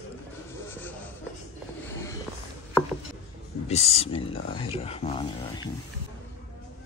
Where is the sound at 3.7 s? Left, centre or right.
Left.